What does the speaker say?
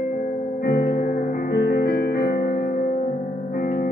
(no speech)